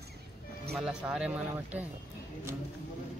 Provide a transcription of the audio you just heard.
మళ్ళీ సార్ ఏమనబట్టే.